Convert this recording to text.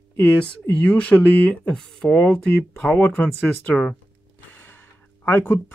is usually a faulty power transistor. I could